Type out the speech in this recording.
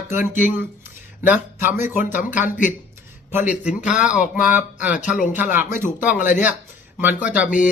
เกินจริง นะทำให้คนสำคัญผิด ผลิตสินค้าออกมาฉลากไม่ถูกต้องอะไรเนี่ย มันก็จะมี